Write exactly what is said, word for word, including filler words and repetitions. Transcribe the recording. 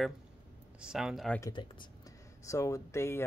Sound Architects. So they